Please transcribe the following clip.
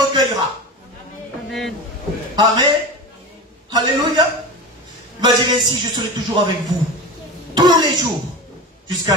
Recueillera. Amen. Amen. Alléluia. Il va dire ainsi, je serai toujours avec vous. Tous les jours. Jusqu'à